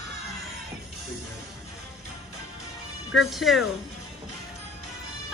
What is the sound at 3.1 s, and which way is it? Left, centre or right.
Speech, centre.